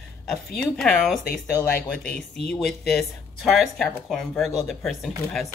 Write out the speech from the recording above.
a few pounds, they still like what they see with this Taurus, Capricorn, Virgo, the person who has